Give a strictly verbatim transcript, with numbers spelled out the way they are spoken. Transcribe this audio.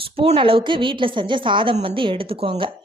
Spoon அளவுக்கு வீட்டில் செஞ்ச சாதம் வந்து எடுத்துக்கோங்க.